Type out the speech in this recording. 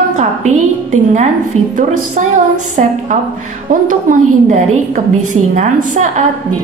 Dilengkapi dengan fitur silent setup untuk menghindari kebisingan saat di